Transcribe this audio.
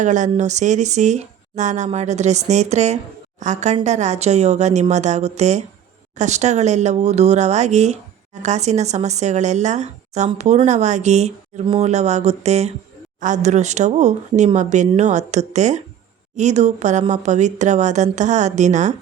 ಗಳನ್ನು ಸೇರಿಸಿ ಸ್ನಾನ ಮಾಡಿದ್ರೆ ಸ್ನೇಹಿತರೆ, ಅಖಂಡ ರಾಜಯೋಗ ನಿಮ್ಮದಾಗುತ್ತೆ. ಕಷ್ಟಗಳೆಲ್ಲವೂ ದೂರವಾಗಿ ಹಣಕಾಸಿನ ಸಮಸ್ಯೆಗಳೆಲ್ಲ ಸಂಪೂರ್ಣವಾಗಿ ನಿರ್ಮೂಲವಾಗುತ್ತೆ. ಅದೃಷ್ಟವು ನಿಮ್ಮ ಬೆನ್ನು ಹತ್ತುತ್ತೆ. ಇದು ಪರಮ ಪವಿತ್ರವಾದಂತಹ ದಿನ.